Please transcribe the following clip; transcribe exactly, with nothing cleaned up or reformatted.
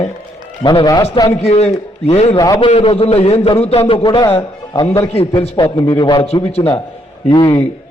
మన రాష్ట్రానికి ఏ రాబోయే రోజుల్లో ఏం జరుగుతుందో కూడా అందరికీ తెలిసిపోతుంది. మీరు వాళ్ళు చూపించిన ఈ.